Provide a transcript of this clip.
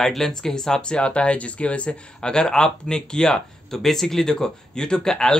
Guidelines के हिसाब से आता है, जिसकी वजह से अगर आपने किया तो बेसिकली देखो यूट्यूब का।